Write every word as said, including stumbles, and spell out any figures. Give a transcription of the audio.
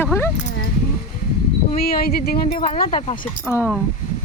ওখানে? তুমি ওই যে যেখান থেকে পারলা তার পাশে। ও।